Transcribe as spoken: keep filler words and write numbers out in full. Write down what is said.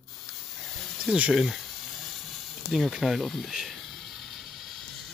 Die sind schön. Die Dinger knallen ordentlich.